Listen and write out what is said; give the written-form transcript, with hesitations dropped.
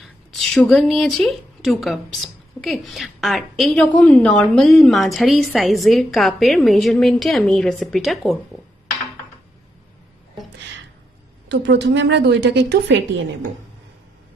Sugar নিয়েছি 2 cups. ওকে, আর এই রকম নর্মাল মাঝারি সাইজের কাপের মেজারমেন্টে আমি এই রেসিপিটা করব। তো প্রথমে আমরা দইটাকে একটু ফেটিয়ে নেব।